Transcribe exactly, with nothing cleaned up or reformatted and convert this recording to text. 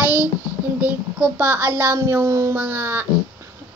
Ay, hindi ko pa alam yung mga.